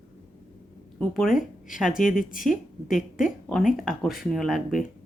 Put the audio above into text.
উপরে সাজিয়ে দিচ্ছি, দেখতে অনেক আকর্ষণীয় লাগবে।